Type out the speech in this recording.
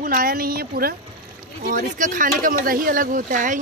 भुनाया नहीं है पूरा, और इसका खाने का मज़ा ही अलग होता है।